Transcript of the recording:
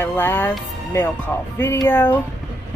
Last mail call video.